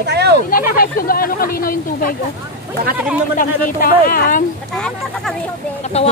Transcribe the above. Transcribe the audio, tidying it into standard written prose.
Tingnan niyo guys kung gaano kalinaw yung tubig. Oh. Nakatikim naman na Kitang-kita ang katawan.